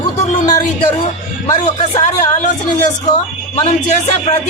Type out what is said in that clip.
కూతుర్లు ఉన్నారు ఇద్దరు. మరి ఒక్కసారి ఆలోచన చేసుకో, మనం చేసే ప్రతి